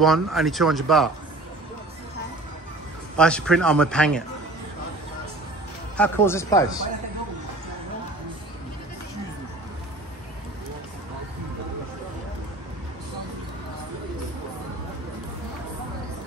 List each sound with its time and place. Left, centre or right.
0.0 s speech: centre
3.2 s speech: centre
5.9 s speech: centre